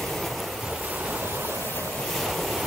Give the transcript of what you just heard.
(no speech)